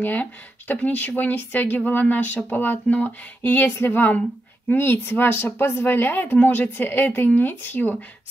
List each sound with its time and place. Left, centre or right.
0.0 s speech: left